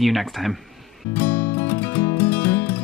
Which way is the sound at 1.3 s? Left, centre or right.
Left.